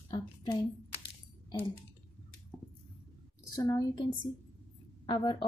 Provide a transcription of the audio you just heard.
Up prime L. So now you can see our